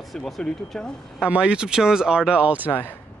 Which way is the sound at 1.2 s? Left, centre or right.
Right.